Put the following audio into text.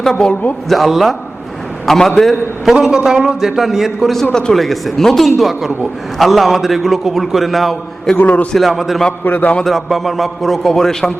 বলবো যে আল্লাহ আমাদের প্রথম কথা হলো যেটা নিয়ত করেছি ওটা চলে গেছে, নতুন দোয়া করব, আল্লাহ আমাদের এগুলো কবুল করে নাও, এগুলো রসিলা আমাদের মাফ করে দাও, আমাদের আব্বা আমার মাফ করো, কবরে শান্তি।